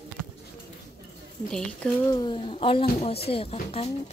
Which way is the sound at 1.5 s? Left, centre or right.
Centre.